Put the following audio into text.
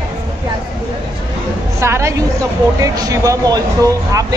Sara, you supported Shivam also. आपने।